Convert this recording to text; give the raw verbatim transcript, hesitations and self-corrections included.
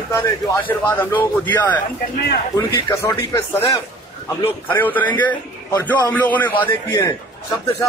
जनता ने जो आशीर्वाद हम लोगों को दिया है, उनकी कसौटी पे सदैव हम लोग खरे उतरेंगे और जो हम लोगों ने वादे किए हैं शब्दशः।